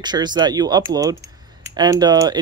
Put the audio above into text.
Pictures that you upload, and it